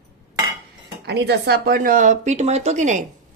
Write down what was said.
आणि जसं आपण पीठ मळतो की नाही.